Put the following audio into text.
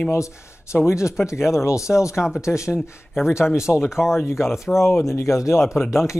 So we just put together a little sales competition. Every time you sold a car, you got a throw, and then you got a deal. I put a dunking